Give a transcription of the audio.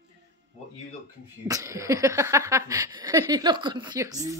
What, you look confused now. You look confused.